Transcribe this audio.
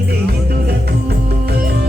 స్నేహితులకు.